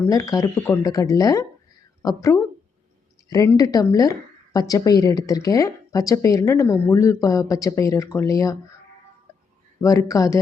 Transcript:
Tumbler கருப்பு கொண்ட கடலை, அப்புறம் 2 டம்ளர் பச்சை பயிறு எடுத்திருக்கேன். பச்சை பயிறுனா நம்ம முழு பச்சை பயிறு இருக்கும் இல்லையா, வறுக்காத.